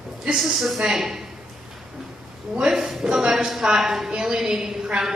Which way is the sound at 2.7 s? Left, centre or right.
Centre.